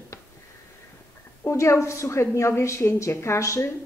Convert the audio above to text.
Udział w Suchedniowie w Święcie Kaszy.